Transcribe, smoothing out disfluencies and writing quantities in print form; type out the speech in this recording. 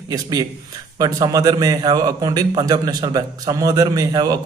SBI, but some other may have account in Punjab National Bank, some other may have